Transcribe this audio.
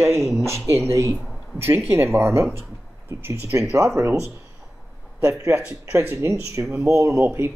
Change in the drinking environment due to drink drive rules, they've created an industry where more and more people